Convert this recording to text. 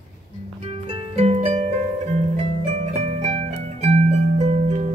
(no speech)